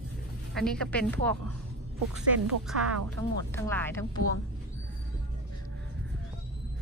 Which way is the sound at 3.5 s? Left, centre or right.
Centre.